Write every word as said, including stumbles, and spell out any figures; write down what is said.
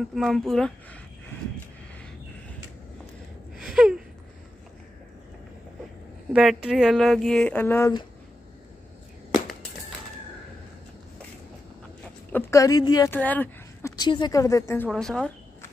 तमाम पूरा। बैटरी अलग, ये अलग। अब कर ही दिया तो यार अच्छे से कर देते हैं थोड़ा सा और।